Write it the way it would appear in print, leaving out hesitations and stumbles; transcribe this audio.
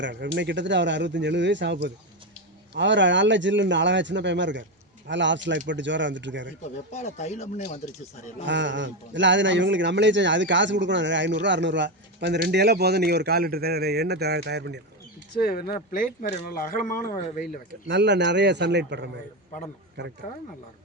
இன்னைக்கு கிட்டத்தட்ட அவர் 65-70 வயசு ஆக போகுது. அவர் நல்ல சில்லுன்னு அழகாக சின்ன பையமாக இருக்கார். நல்லா ஆஃப் ஸ்லாக் போட்டு ஜோராக வந்துட்டு இருக்காரு. இப்போ வெப்பால தைலம்னே வந்துருச்சு சார். எல்லாம். இல்லை, அது நான் இவங்களுக்கு நம்மளே செஞ்சு அது காசு கொடுக்கணும். நிறைய 500 ரூவா 600 ரூவா. இப்போ அந்த 2 இலை போதும். நீங்கள் ஒரு 1/4 லிட்டர் எண்ணெய் தயார் பண்ணிடலாம். பிச்சு என்ன பிளேட் மாதிரி நல்லா அகலமான வெயிலில் வைக்கணும். நல்லா நிறைய சன்லைட் படுற மாதிரி. படணும். கரெக்டாக நல்லாயிருக்கும்.